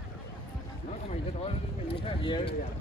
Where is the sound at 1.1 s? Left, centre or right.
Left.